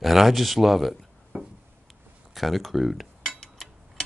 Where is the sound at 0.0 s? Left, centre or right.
Centre.